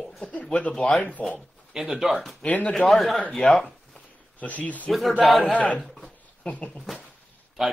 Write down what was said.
With a blindfold. In the dark. In the dark. Yeah. So she's super With her bad talented. Hand.